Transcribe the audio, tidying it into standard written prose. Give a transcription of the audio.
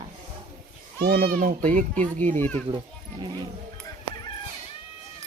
कोणच नव्हतं, एकटीच गेली तिकडं.